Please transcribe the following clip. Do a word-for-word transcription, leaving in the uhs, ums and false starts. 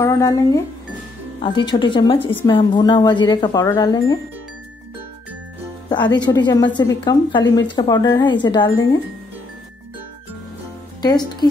Powder डालेंगे। आधी छोटी चम्मच इसमें हम भुना हुआ जीरे का पाउडर डालेंगे। तो आधी छोटी चम्मच से भी कम काली मिर्च का पाउडर है, इसे डाल देंगे। टेस्ट की।